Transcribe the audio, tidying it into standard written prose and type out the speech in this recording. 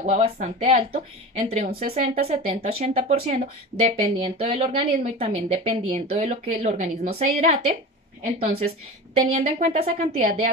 Agua bastante alto, entre un 60, 70, 80%, dependiendo del organismo y también dependiendo de lo que el organismo se hidrate. Entonces, teniendo en cuenta esa cantidad de